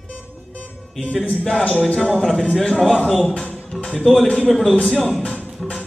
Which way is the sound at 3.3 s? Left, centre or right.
Left.